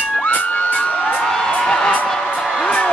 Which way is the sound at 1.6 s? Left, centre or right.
Centre.